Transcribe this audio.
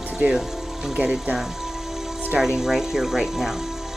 To do and get it done, starting right here, right now.